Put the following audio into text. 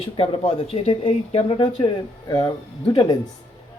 এসব ক্যামেরা পাওয়া যাচ্ছে। এই ক্যামেরাটা হচ্ছে দুটা লেন্স।